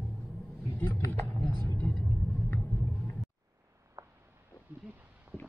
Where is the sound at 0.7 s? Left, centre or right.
Left.